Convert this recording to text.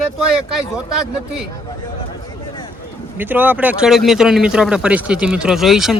તો એ કાંઈ જોતા જ નથી. મિત્રો, આપણે ખેડૂત મિત્રોની મિત્રો આપણે પરિસ્થિતિ મિત્રો જોઈ છે.